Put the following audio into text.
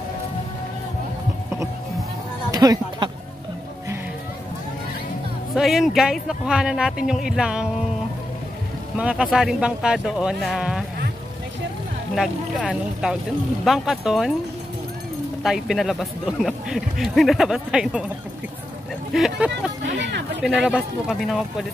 So ayun guys, nakuha na natin yung ilang mga kasaling bangka doon na anong tawag doon? Bangkaton. Tayo pinalabas doon. Pinalabas tayo ng mga pulis. Pinalabas po kami ng mga pulis.